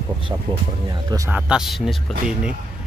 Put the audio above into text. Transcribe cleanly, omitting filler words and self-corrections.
Box subwoofernya. Terus atas ini seperti ini.